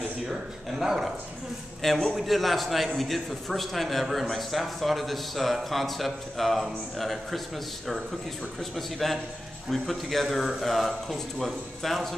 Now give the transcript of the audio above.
Here and Laura. And what we did last night, we did for the first time ever, and my staff thought of this concept, Christmas or Cookies for Christmas event. We put together close to 1,000.